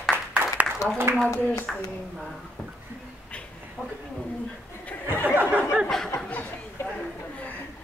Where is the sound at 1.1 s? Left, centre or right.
Right.